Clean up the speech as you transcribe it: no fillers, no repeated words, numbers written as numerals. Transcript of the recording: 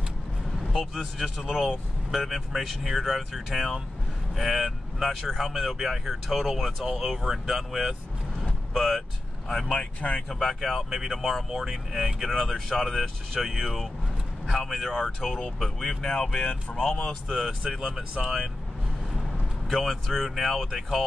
Hope this is just a little bit of information here driving through town, and not sure how many there'll be out here total when it's all over and done with, but I might try and come back out maybe tomorrow morning and get another shot of this to show you how many there are total. But we've now been from almost the city limit sign going through now what they call